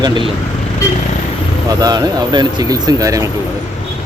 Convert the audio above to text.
കണ്ടില്ലേ? അപ്പോൾ അതാണ്, അവിടെയാണ് ചികിത്സയും കാര്യങ്ങളൊക്കെ ഉള്ളത്.